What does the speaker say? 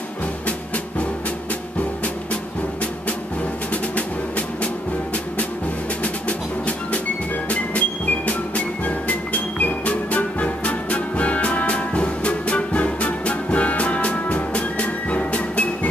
(no speech)